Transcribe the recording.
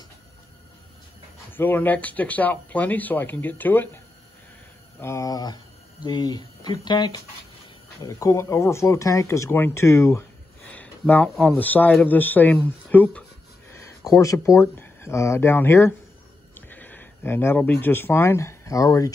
The filler neck sticks out plenty so I can get to it. The puke tank, the coolant overflow tank, is going to mount on the side of this same hoop core support down here, and that'll be just fine. I already